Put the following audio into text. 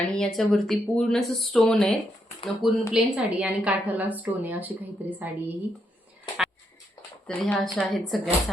आणि याच्यावरती पूर्ण असं स्टोन आहे, पूर्ण प्लेन साडी आणि काठाला स्टोन आहे, अशी काहीतरी साडी आहे ही. तर ह्या अशा आहेत सगळ्या.